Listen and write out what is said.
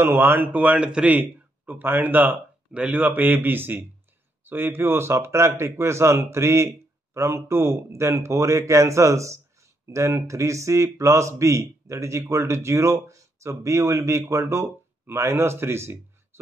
1, 2 and 3 to find the value of A, B, C. So if you subtract equation 3 from 2, then 4a cancels, then 3c plus b, that is equal to 0. So b will be equal to minus 3c. So